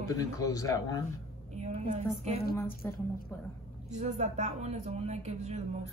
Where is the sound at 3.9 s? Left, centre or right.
Right.